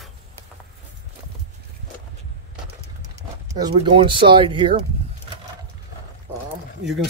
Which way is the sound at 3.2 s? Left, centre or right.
Centre.